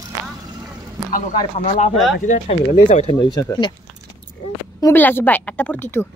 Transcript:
आंनाव गारि खालामना लाफैना थांसै दे, टाइम गैलालै जाबाय, टाइम जाबाय। दे मबाइल लाजोब्बाय 8:42।